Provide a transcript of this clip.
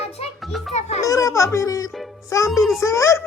Gerçek ilk defa. Merhaba Beril. Sen beni sever